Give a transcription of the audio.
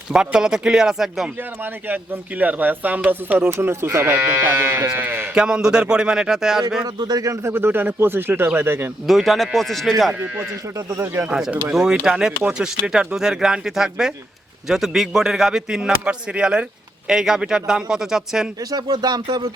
বাটতলা তো ক্লিয়ার আছে একদম। ক্লিয়ার মানে কি একদম ক্লিয়ার ভাই, চামড়া চুষা রসুনের চুষা ভাই, একদম কাগজ দেখেন। কেমন দুধের পরিমাণ এটাতে আসবে? এই গরুটার দুধের গ্যারান্টি থাকবে দুইটা টানে 25 লিটার ভাই দেখেন। দুই টানে 25 লিটার। জি, 25 লিটার দুধের গ্যারান্টি থাকবে ভাই। দুই টানে 25 লিটার দুধের গ্যারান্টি থাকবে। যেহেতু বিগ বোর্ডের গাবি, 3 নাম্বার সিরিয়ালের এই গাবিটার দাম কত চাচ্ছেন? এসব করে দাম চাবে।